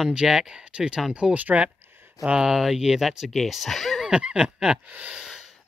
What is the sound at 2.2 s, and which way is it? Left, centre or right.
Speech, right.